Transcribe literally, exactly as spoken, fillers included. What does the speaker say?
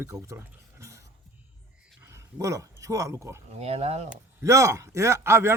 કહું થોડા. બોલો, શું આલું કહો? વેણ હાલો. લ્યો, એ આ વેણ.